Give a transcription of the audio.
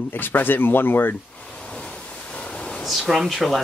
Express it in one word. Scrum.